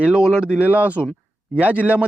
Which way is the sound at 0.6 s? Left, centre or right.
Right.